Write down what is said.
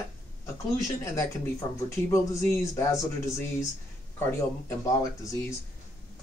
Occlusion, and that can be from vertebral disease, basilar disease, cardioembolic disease.